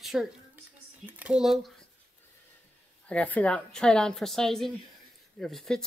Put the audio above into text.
Shirt, polo. I gotta figure out, try it on for sizing, if it fits.